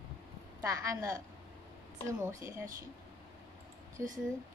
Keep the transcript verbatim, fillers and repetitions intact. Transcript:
答案的字母写下去，就是。